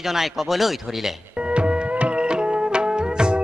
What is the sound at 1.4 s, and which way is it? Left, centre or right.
Music, right.